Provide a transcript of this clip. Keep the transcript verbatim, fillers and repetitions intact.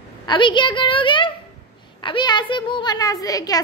अभी क्या करोगे? अभी ऐसे मुंह बना से क्या?